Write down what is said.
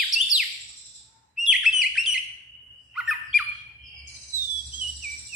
(no speech)